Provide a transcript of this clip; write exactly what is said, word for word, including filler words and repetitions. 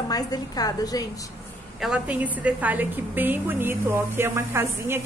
Mais delicada, gente. Ela tem esse detalhe aqui bem bonito, ó, que é uma casinha.